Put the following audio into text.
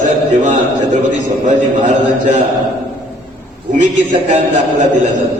जेव्हा छत्रपती संभाजी महाराजांच्या भूमिकेचा कायम दाखला दिला जातो.